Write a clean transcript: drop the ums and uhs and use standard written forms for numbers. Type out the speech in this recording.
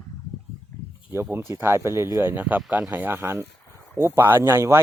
เดี๋ยวผมสิถ่ายไปเรื่อยๆนะครับ การให้อาหาร โอ้ ปลาใหญ่ไว